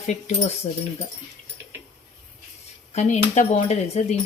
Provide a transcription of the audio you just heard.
పర్ఫెక్ట్గా వస్తుంది ఇంకా. కానీ ఎంత బాగుంటుంది తెలుసా దీంట్లో.